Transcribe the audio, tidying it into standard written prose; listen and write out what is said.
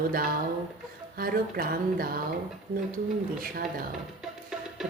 দাও, আরও প্রাণ দাও, নতুন দিশা দাও।